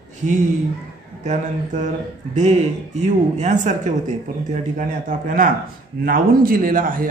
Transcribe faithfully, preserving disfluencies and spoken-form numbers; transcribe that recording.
ही, त्यानंतर दे, यू यांसारखे होते. परंतु या ठिकाणी आता आपल्याला नाऊन दिलेला आहे.